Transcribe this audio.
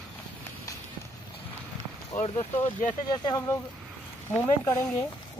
और दोस्तों जैसे जैसे हम लोग मूवमेंट करेंगे।